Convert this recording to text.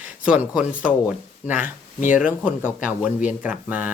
ส่วนคนโสดนะ มีเรื่องคนเก่าๆวนเวียนกลับมา